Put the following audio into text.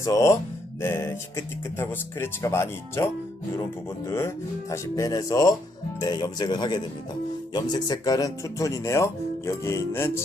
네, 희끗희끗하고 스크래치가 많이 있죠? 이런 부분들 다시 빼내서 네, 염색을 하게 됩니다. 염색 색깔은 투톤이네요. 여기에 있는.